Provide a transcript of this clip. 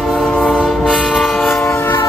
(no speech)